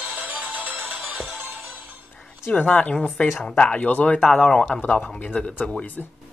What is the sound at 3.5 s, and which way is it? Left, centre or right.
Speech, left.